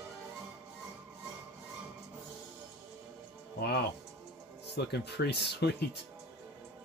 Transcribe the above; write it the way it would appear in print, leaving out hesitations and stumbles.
Wow, it's looking pretty sweet.